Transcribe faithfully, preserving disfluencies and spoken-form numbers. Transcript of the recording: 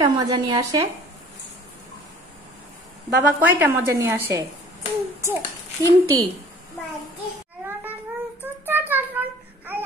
মজা নিয়ে আসে বাবা? কয়টা মজা নিয়ে আসে? তিনটি।